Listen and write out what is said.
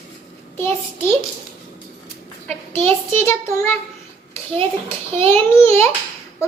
Tasty. আর টেস্টিটা তোমরা খেয়ে খেয়ে নিয়ে।